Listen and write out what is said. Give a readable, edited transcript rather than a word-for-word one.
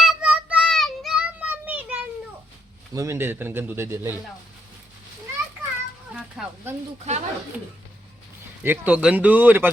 મમ્મીને દે દે, તને ગંદુ દઈ દે, લઈ લે. હા, ખાવ ગંદુ ખાવા. એક તો ગંદુ અને પાછું.